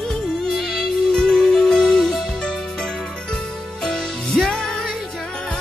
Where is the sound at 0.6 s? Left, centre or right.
Centre.